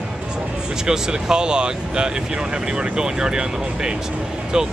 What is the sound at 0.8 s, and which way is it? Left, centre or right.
Speech, centre.